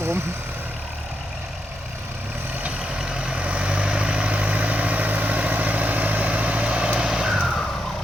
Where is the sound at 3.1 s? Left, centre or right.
Right.